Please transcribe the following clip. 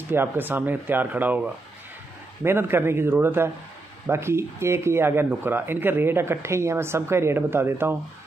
पे आपके सामने तैयार खड़ा होगा। मेहनत करने की ज़रूरत है। बाकी एक ये आ गया नुकरा, इनके रेट इकट्ठे ही हैं, मैं सबका रेट बता देता हूँ।